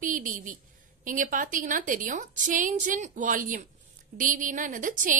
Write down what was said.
PdV. இங்க பாத்தீங்கன்னா தெரியும், change in volume. டிவினா என்னது?